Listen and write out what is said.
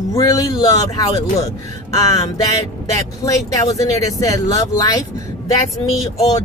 Really loved how it looked. That plate that was in there that said love life, that's me all